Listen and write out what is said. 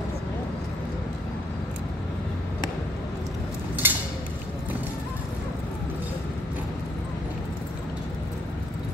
(no speech)